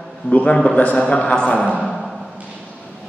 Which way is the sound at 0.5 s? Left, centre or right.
Left.